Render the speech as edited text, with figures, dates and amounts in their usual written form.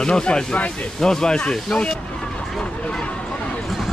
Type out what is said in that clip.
No spicy. No spicy. No.